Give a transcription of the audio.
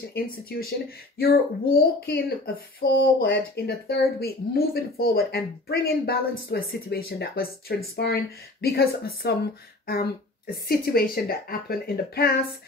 Institution. You're walking forward in the third week, moving forward and bringing balance to a situation that was transpiring because of some situation that happened in the past.